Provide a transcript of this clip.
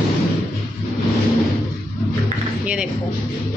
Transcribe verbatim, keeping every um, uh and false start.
ये देखो।